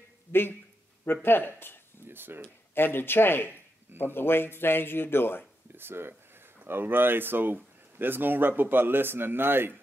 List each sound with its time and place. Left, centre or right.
0.3 s a man's voice: left
2.0 s speech: right
2.7 s a man's voice: left
5.8 s speech: right